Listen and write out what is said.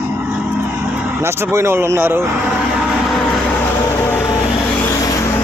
నష్టపోయిన వాళ్ళు ఉన్నారు.